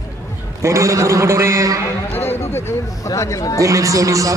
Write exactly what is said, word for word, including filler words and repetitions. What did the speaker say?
ପଡ଼ିଆର ପୂର୍ବପଟରେ କୁଲ FC Odisha.